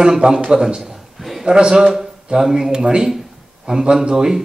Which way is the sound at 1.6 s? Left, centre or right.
Right.